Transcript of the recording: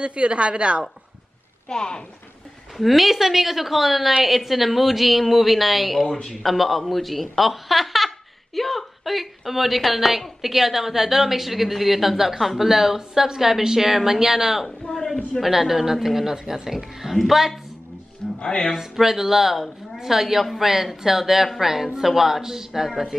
Does it feel to have it out? Bad. Mis amigos, we're calling tonight. It's an emoji movie night. Emoji. Emoji. Oh, yo. Okay, emoji kind of night. Te quiero, te amo, te adoro. Make sure to give this video a thumbs up, comment below, subscribe and share. Mañana, we're not doing nothing or nothing, I think. But I am. Spread the love. Tell your friends, tell their friends to watch. That's Betsy.